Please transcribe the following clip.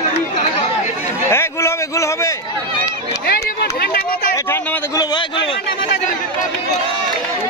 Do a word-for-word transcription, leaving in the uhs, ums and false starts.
এই গুল হবে, গুল হবে। এই ঠান্ডা মাথায় গুল হবে, গুল হবে।